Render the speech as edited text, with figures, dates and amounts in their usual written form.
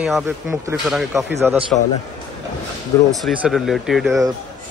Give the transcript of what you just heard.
यहाँ पे मुख्तलिफ तरह के काफ़ी ज़्यादा स्टॉल हैं ग्रोसरी से रिलेटेड।